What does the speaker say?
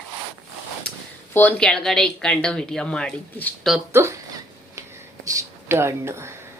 Phone ಕೆಳಗಡೆ ಇಕ್ಕೊಂಡು video ಮಾಡಿದ್ದು ಇಷ್ಟೊತ್ತು. ಇಷ್ಟು ಹಣ್ಣು.